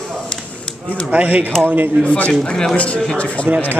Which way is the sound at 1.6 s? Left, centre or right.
Right.